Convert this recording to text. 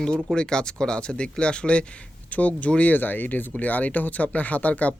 সুন্দর করে কাজ করা আছে, দেখলে আসলে চোখ জুড়িয়ে যায় এই ড্রেসগুলি। আর এটা হচ্ছে আপনার হাতার কাপড়।